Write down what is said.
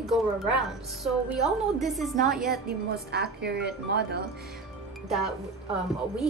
Go around. So we all know this is not yet the most accurate model that we